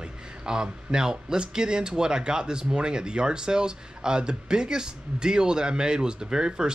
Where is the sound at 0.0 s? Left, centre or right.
Centre.